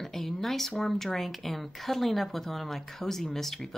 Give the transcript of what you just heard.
A nice warm drink and cuddling up with one of my cozy mystery books.